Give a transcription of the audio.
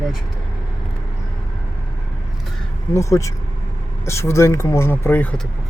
Бачите. Ну, хоч швиденько можна проїхати, поки.